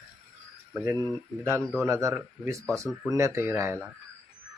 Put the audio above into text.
म्हणजे निदान 2020पासून पुण्यातही राहायला.